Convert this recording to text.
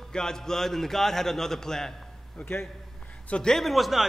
God's blood, and God had another plan. Okay? So David was not.